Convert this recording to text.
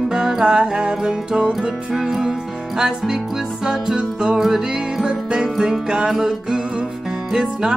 But I haven't told the truth. I speak with such authority, but they think I'm a goof. It's not.